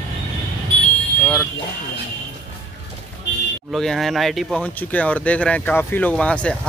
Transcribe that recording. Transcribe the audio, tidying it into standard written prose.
और हम लोग यहाँ NIT पहुंच चुके हैं और देख रहे हैं काफ़ी लोग वहां से।